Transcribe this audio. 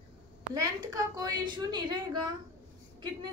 Length का कोई issue नहीं रहेगा। कितने।